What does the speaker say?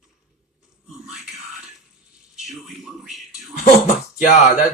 Oh my god. Joey, what were you doing? Oh my god, that